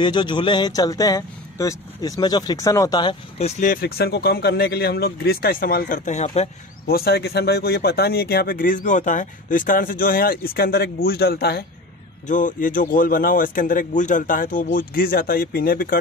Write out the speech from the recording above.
ये जो झूले हैं चलते हैं तो इसमें जो फ्रिक्शन होता है, तो इसलिए फ्रिक्शन को कम करने के लिए हम लोग ग्रीस का इस्तेमाल करते हैं। यहाँ पे बहुत सारे किसान भाई को ये पता नहीं है कि यहाँ पे ग्रीस भी होता है, तो इस कारण से जो है इसके अंदर एक बूझ डलता है, जो ये जो गोल बना हुआ है इसके अंदर एक बूझ डलता है, तो वो बूझ घिस जाता है, ये पिने भी कट।